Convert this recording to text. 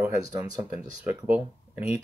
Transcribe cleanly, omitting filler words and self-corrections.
Has done something despicable, and he